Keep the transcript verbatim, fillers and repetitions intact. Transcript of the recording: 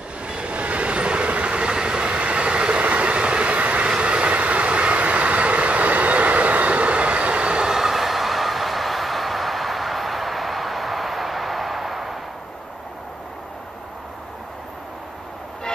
(no speech)